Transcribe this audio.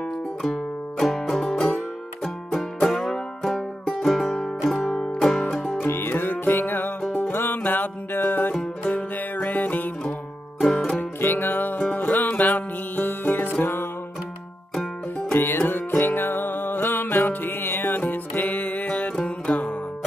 The king of the mountain doesn't live there anymore. The king of the mountain, he is gone. Yeah, the king of the mountain is dead and gone.